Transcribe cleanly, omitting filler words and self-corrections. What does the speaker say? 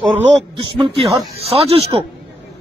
और लोग दुश्मन की हर साजिश को।